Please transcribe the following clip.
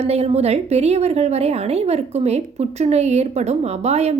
குழந்தைகள் முதல் பெரியவர்கள் வரை அனைவருக்குமே புற்றுநோய் ஏற்படும் அபாயம்.